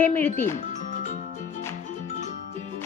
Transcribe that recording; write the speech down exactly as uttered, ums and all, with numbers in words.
मिळतील.